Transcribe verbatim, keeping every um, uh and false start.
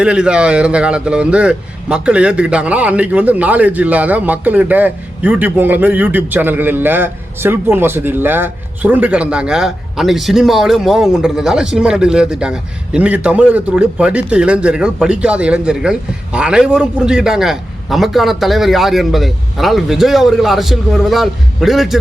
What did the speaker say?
ஜெயலலிதா இருந்த காலத்தில் வந்து மக்களை ஏற்றுக்கிட்டாங்கன்னா, அன்னைக்கு வந்து நாலேஜ் இல்லாத மக்கள்கிட்ட யூடியூப், உங்களை மாரி யூடியூப் சேனல்கள் இல்லை, செல்போன் வசதி இல்லை, சுருண்டு கிடந்தாங்க. அன்னைக்கு சினிமாவிலே மோகம் கொண்டு இருந்ததால் சினிமா நடிகர்களை ஏற்றுக்கிட்டாங்க. இன்றைக்கி தமிழகத்தினுடைய படித்த இளைஞர்கள், படிக்காத இளைஞர்கள் அனைவரும் புரிஞ்சுக்கிட்டாங்க நமக்கான தலைவர் யார் என்பதை. ஆனால் விஜய் அவர்கள் அரசியலுக்கு வருவதால் விடுதலை.